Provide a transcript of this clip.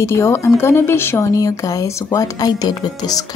Video, I'm gonna be showing you guys what I did with this.